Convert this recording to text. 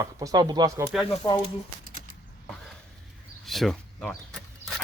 Постав, будь ласка, опять на паузу. Все. Давай.